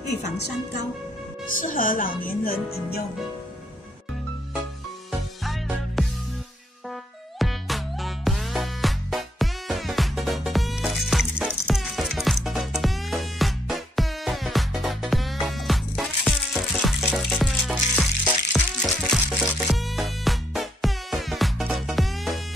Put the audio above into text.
预防三高，适合老年人饮用。